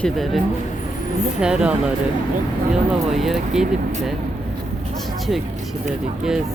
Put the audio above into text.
Seraları, Yalova'ya gelip de çiçekçileri gez.